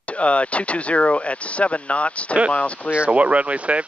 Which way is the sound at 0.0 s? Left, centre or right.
Left.